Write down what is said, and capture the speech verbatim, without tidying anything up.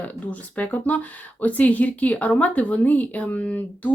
Дуже спекотно. Оці гіркі аромати, вони ем,